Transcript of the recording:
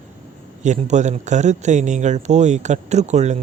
என்பதன் கருத்தை நீங்கள் போய் கற்றுக்கொள்ளுங்கள்.